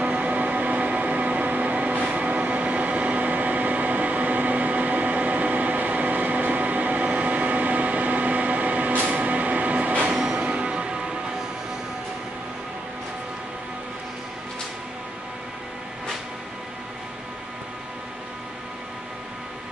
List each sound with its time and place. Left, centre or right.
0.0 s music: right